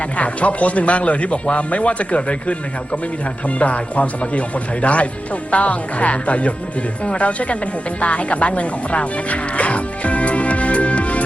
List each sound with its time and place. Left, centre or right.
0.2 s speech: left